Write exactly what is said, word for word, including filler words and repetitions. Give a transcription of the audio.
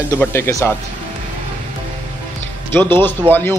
दुपट्टे के साथ। जो दोस्त वॉल्यूम।